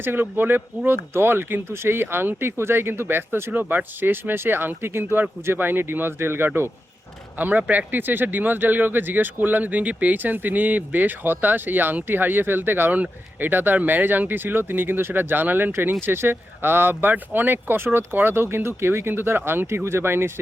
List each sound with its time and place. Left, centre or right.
0.0 s speech: right